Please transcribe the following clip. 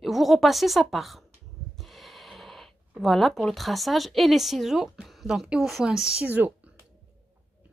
Vous repassez, ça part. Voilà pour le traçage. Et les ciseaux. Donc, il vous faut un ciseau.